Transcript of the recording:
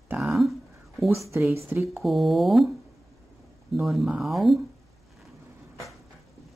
Tá? Os 3 tricô, normal.